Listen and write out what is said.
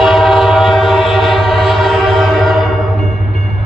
(no speech)